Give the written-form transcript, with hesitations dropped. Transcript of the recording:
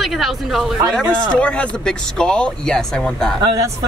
Like $1,000. Whatever store has the big skull, yes, I want that. Oh, that's